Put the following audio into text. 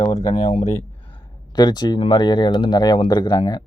கன்னியாகுமரி, திருச்சி இந்த மாதிரி ஏரியாவிலேருந்து நிறையா வந்திருக்கிறாங்க.